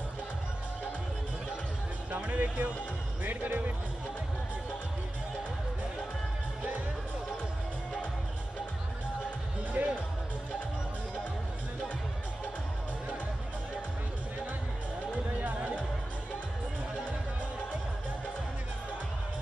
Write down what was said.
सामने देखियो, वेट करियो।